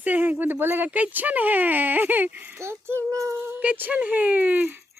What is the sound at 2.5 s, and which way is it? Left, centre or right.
Speech, right.